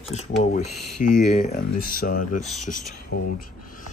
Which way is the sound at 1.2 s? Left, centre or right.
Left.